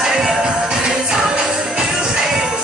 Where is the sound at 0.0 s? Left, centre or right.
Centre.